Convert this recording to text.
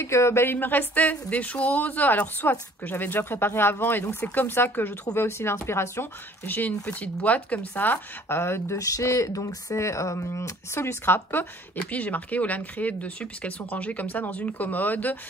Que il me restait des choses, alors soit que j'avais déjà préparé avant et donc c'est comme ça que je trouvais aussi l'inspiration. J'ai une petite boîte comme ça de chez, donc c'est Soluscrap, et puis j'ai marqué Olan Créé dessus puisqu'elles sont rangées comme ça dans une commode.